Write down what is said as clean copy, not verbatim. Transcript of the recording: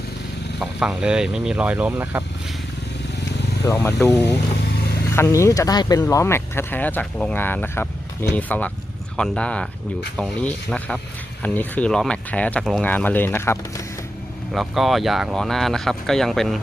สองฝั่งเลยไม่มีรอยล้มนะครับ เรามาดู คันนี้จะได้เป็นล้อแม็กแท้ๆจากโรงงานนะครับ มีสลัก Honda อยู่ตรงนี้นะครับ อันนี้คือล้อแม็กแท้จากโรงงานมาเลยนะครับ แล้วก็ยางล้อหน้านะครับ ก็ยังเป็น